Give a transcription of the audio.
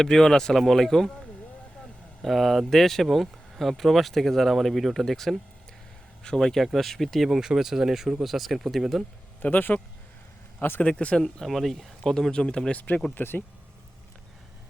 Everyone, আসসালামু আলাইকুম। দেশ এবং প্রবাস থেকে যারা আমার এই ভিডিওটা দেখছেন সবাইকে একরাশ প্রীতি এবং শুভেচ্ছা জানিয়ে শুরু করছি আজকের প্রতিবেদন। তো দর্শক, আজকে দেখতেছেন আমার এই কদমের জমিতে আমরা স্প্রে করতেছি।